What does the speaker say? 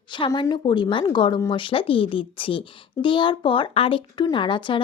সামান্য পরিমাণ গরম মশলা দিয়ে দিচ্ছি। দেওয়ার পর আরেকটু নাড়াচাড়া।